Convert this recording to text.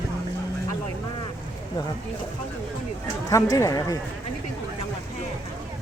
อร่อยมาก เหรอครับ กินกับข้าวหุงข้าวเหนียวขนม ทำที่ไหนอะพี่ อันนี้เป็นของจังหวัดแพร่ค่ะ